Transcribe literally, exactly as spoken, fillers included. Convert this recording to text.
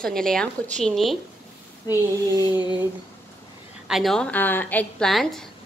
Nila yung zucchini with ano, uh, eggplant.